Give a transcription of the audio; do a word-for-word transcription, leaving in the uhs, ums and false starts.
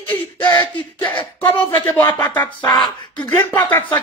Qui, qui, qui, comment on fait que bon patate ça? Grain patate ça.